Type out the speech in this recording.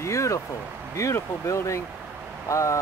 Beautiful, beautiful building.